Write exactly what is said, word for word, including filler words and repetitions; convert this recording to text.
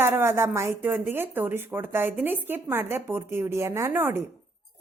ವಿಸ್ತಾರವಾದ ಮಾಹಿತಿಯೊಂದಿಗೆ ತೋರಿಸ್ಕೊಡ್ತಾ ಇದ್ದೀನಿ. ಸ್ಕಿಪ್ ಮಾಡದೆ ಪೂರ್ತಿ ವಿಡಿಯೋನ ನೋಡಿ.